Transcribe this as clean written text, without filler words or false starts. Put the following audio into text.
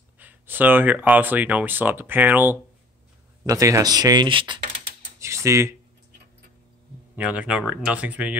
So here, obviously, you know, we still have the panel. Nothing has changed. As you see, you know, there's nothing's been